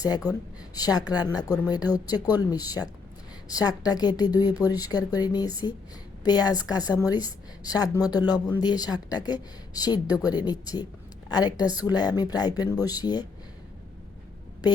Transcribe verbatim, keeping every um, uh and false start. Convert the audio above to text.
এখন শাক রান্না করবো। এটা হচ্ছে কলমির শাক। শাকটা কেটে ধুয়ে পরিষ্কার করে নিয়েছি। পেঁয়াজ, কাঁচামরিচ, স্বাদ মতো লবণ দিয়ে শাকটাকে সিদ্ধ করে নিচ্ছি। আরেকটা চুলায় আমি ফ্রাই প্যান বসিয়ে।